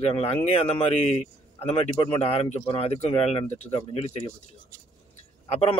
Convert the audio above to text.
இருக்காங்களா, அங்கேயும் அந்த மாதிரி டிபார்ட்மெண்ட் ஆரம்பிக்க போகிறோம், அதுக்கும் வேலை நடந்துட்டுருக்கு அப்படின்னு சொல்லி தெரியப்படுத்திருக்காங்க. அப்புறம்.